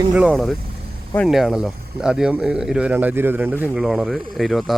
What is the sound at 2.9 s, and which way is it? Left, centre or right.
Speech, right.